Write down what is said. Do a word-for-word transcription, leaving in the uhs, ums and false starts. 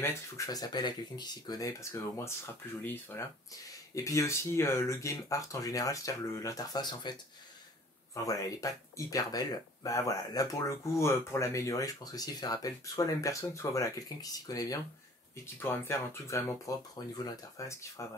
Il faut que je fasse appel à quelqu'un qui s'y connaît parce que au moins ce sera plus joli, voilà. Et puis aussi euh, le game art en général, c'est-à-dire l'interface en fait. Enfin voilà, elle est pas hyper belle. Bah voilà, là pour le coup, euh, pour l'améliorer, je pense aussi faire appel soit à la même personne, soit voilà, quelqu'un qui s'y connaît bien et qui pourra me faire un truc vraiment propre au niveau de l'interface, qui fera vraiment.